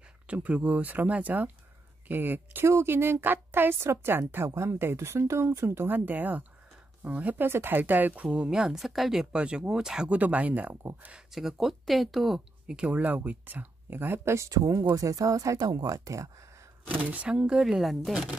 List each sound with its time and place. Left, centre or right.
0.3 s speech: right
2.6 s a woman's voice: right
5.9 s speech: right
10.1 s speech: right
11.3 s speech: centre; by 14.5 s right
14.5 s speech: right
16.9 s speech: right; by 18.1 s centre